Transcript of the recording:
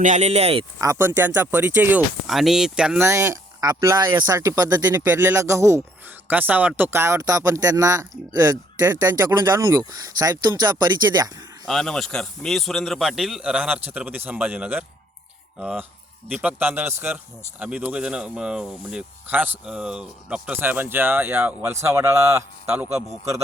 आलेले आहेत. आपण त्यांचा परिचय घेऊ आणि त्यांना आपला SRT पद्धतीने पेरलेला गहू कसा वाटतो, काय वाटतो, आपण त्यांना त्यांच्याकडून जाणून घेऊ. साहेब, तुमचा परिचय द्या. नमस्कार, मी सुरेंद्र पाटील, राहणार छत्रपती संभाजीनगर. दीपक तांदळसकर, आम्ही दोघेजण म्हणजे खास डॉक्टर साहेबांच्या या वलसा वडाळा, तालुका भोकरदन.